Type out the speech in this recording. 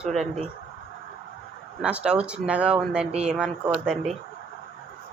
చూడండి, నా స్టవ్ చిన్నగా ఉందండి, ఏమనుకోవద్దండి.